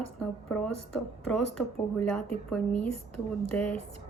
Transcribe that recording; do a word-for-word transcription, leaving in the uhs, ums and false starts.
Просто, просто погуляти по місту десь.